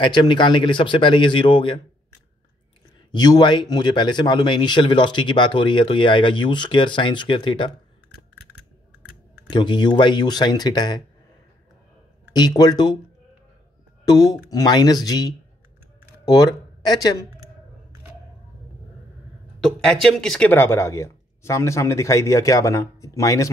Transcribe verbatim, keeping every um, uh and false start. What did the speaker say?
H M निकालने के लिए सबसे पहले ये जीरो हो गया। यू वाई मुझे पहले से मालूम है, इनिशियल वेलोसिटी की बात हो रही है, तो ये आएगा u square sine square theta, क्योंकि u y u sine theta है, equal to two minus g और एच एम। तो एच एम किसके बराबर आ गया? सामने सामने दिखाई दिया, क्या बना? माइनस।